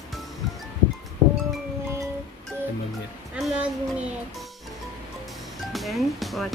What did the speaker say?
To make it The magnet. A magnet. Then, what?